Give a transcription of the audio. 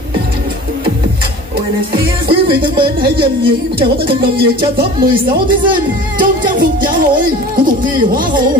Quý vị thân mến, hãy dành những tràng pháo tay thật nồng nhiệt cho top 16 thí sinh trong trang phục dạ hội của cuộc thi Hoa hậu.